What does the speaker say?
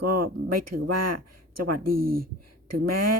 ก็ไม่ถือว่าจังหวะดี ถึงแม้